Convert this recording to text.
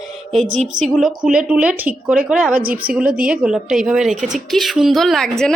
এই জিপসিগুলো খুলে টুলে ঠিক করে করে আবার জিপসিগুলো দিয়ে গোলাপটা এইভাবে রেখেছি। কি সুন্দর লাগছে না?